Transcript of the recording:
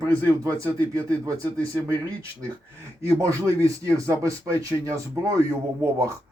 Призив 25-27-річних і можливість їх забезпечення зброєю в умовах.